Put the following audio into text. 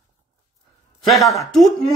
Fè kaka. Tout moun.